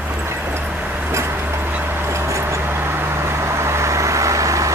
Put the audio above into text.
(no speech)